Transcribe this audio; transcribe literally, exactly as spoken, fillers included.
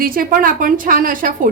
पण आपण छान अशा.